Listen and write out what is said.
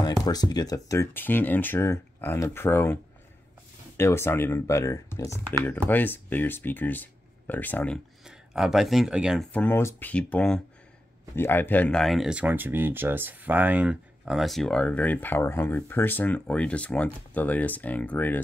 And of course, if you get the 13-incher on the Pro, it will sound even better. It's a bigger device, bigger speakers, better sounding. But I think, again, for most people, the iPad 9 is going to be just fine unless you are a very power hungry person or you just want the latest and greatest.